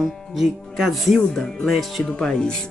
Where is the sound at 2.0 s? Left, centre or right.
Centre.